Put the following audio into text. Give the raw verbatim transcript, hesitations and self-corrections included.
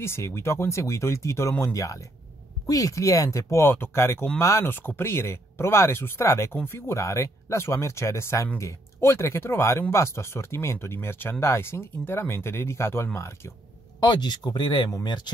Di seguito ha conseguito il titolo mondiale. Qui il cliente può toccare con mano, scoprire, provare su strada e configurare la sua Mercedes A M G, oltre che trovare un vasto assortimento di merchandising interamente dedicato al marchio. Oggi scopriremo Mercedes.